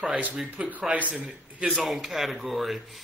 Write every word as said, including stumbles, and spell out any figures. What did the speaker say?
Christ. We put Christ in his own category.